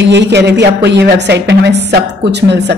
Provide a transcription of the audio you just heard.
यही कह रही थी आपको, ये वेबसाइट पे हमें सब कुछ मिल सकता।